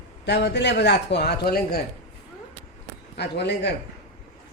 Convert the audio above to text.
તમે તો લે બધા હાથમાં લઈને કર, હાથમાં લઈને કર.